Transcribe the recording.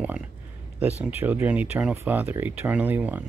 One. Listen, children, Eternal Father, eternally one.